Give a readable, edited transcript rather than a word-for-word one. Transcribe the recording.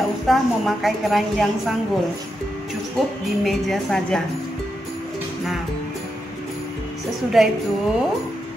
Usah memakai keranjang sanggul, cukup di meja saja. Nah, sesudah itu.